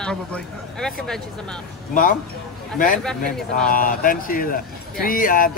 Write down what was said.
Probably. I reckon Reggie's a man. Mom? Man? I reckon he's a man. Then she three.